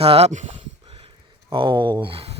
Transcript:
ครับ โอ้